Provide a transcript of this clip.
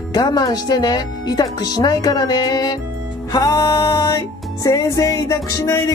我慢してね。痛くしないからね。はーい。先生、痛くしないで。